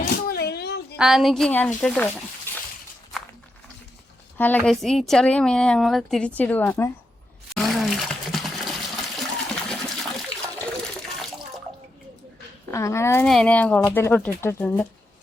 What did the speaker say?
ആ നിക്ക്, ഞാൻ ഇട്ടിട്ട് വരാം. അല്ല ഗൈസ്, ഈ ചെറിയ മീനെ ഞങ്ങൾ തിരിച്ചിടുവാണ്. അങ്ങനെ തന്നെ അതിനെ ഞാൻ കുളത്തിലോട്ട് ഇട്ടിട്ടുണ്ട്.